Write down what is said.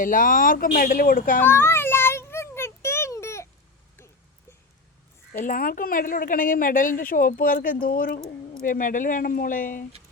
എല്ലാവർക്കും മെഡൽ കൊടുക്കാൻ. എല്ലാവർക്കും കിട്ടിയിട്ടുണ്ട്. എല്ലാവർക്കും മെഡൽ കൊടുക്കണമെങ്കിൽ മെഡലിന്റെ ഷോപ്പുകാർക്ക് എന്തോ ഒരു മെഡൽ വേണം മോളെ.